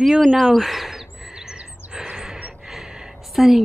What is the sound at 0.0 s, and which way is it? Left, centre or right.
Speech, centre.